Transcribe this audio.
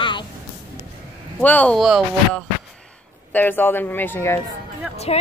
Well, well, well. There's all the information, guys. Turn.